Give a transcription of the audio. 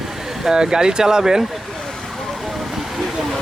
গাড়ি চালাবেন।